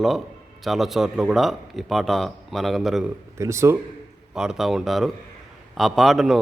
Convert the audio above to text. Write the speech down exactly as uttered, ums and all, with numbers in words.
చాలా చోట్ల కూడా ఈ పాట మనకందరూ తెలుసు, పాడుతూ ఉంటారు. ఆ పాటను.